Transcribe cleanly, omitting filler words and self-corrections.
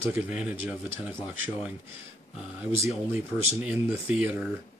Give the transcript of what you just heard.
Took advantage of a 10 o'clock showing. I was the only person in the theater.